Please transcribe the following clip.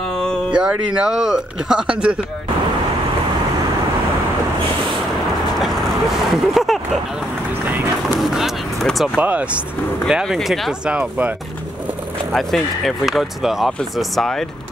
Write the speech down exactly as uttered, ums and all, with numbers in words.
You already know. It's a bust. They haven't kicked us out, but I think if we go to the opposite side,